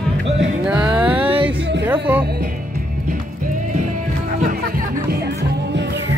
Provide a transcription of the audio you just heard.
Nice. Careful.